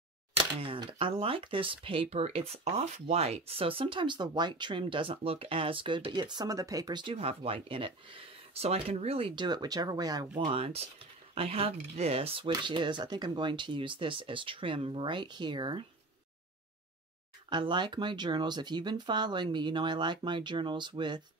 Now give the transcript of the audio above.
And I like this paper. It's off-white, so sometimes the white trim doesn't look as good, but yet some of the papers do have white in it. So I can really do it whichever way I want. I have this, which is, I think I'm going to use this as trim right here. I like my journals. If you've been following me, you know I like my journals with